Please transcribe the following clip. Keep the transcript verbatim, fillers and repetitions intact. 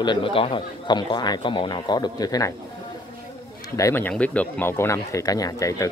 Linh mới có thôi, không có ai có mộ nào có được như thế này. Để mà nhận biết được mộ cô Năm thì cả nhà chạy từ.